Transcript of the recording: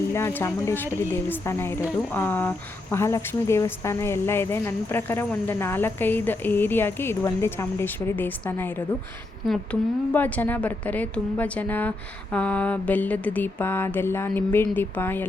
ಚಾಮುಂಡೇಶ್ವರಿ ದೇವಸ್ಥಾನ ಇರೋದು. ಮಹಾಲಕ್ಷ್ಮಿ ದೇವಸ್ಥಾನ ಎಲ್ಲ ಇದೆ. ನನ್ನ ಪ್ರಕಾರ ಒಂದು ನಾಲ್ಕೈದು ಏರಿಯಾಗೆ ಇದು ಒಂದೇ ಚಾಮುಂಡೇಶ್ವರಿ ದೇವಸ್ಥಾನ ಇರೋದು. ತುಂಬ ಜನ ಬರ್ತಾರೆ, ತುಂಬ ಜನ ಬೆಲ್ಲದ ದೀಪ ಅದೆಲ್ಲ, ನಿಂಬೆಹಣ್ಣು ದೀಪ.